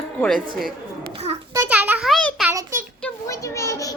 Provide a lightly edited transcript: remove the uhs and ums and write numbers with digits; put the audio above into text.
করেছে। ভক্ত যারা হয় তারা তো একটু বুঝবে।